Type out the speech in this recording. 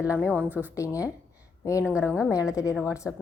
எல்லாமே 150ங்க. வேணுங்கிறவங்க மேலே தெரிகிற வாட்ஸ்அப்.